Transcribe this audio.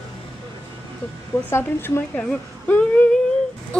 What's happening to my camera?